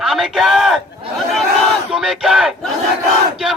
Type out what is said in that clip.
আমি কে? তুমি কে? কে?